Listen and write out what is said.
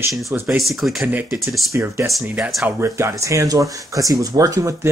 Was basically connected to the Spear of Destiny. That's how Rift got his hands on, because he was working with